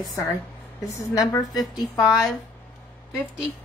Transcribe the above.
Sorry. This is number 55. 50.